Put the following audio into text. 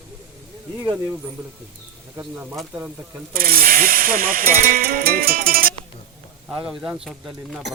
ಈಗ ನೀವು ಬೆಂಬಲಕ್ಕೆ, ಯಾಕಂದ್ರೆ ನಾನು ಮಾಡ್ತಾರಂಥ ಕೆಲಸವನ್ನು ಗುರುತಿಸಿದ್ರೆ ಮಾತ್ರ ನನಗೆ ಶಕ್ತಿ. ಆಗ ವಿಧಾನಸೌಧದಲ್ಲಿ ಇನ್ನೂ.